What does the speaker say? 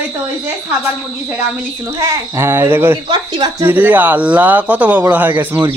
তো ওই যে খাবার মুরগি যেটা আমি লিখছিলাম, হ্যাঁ। হ্যাঁ, এই দেখো। মুরগির কট্টি বাচ্চা। ইরে আল্লাহ, কত বড় বড় হয়ে গেছে মুরগি।